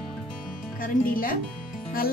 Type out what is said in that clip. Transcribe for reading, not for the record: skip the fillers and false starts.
கரண்டியில் நல்லா.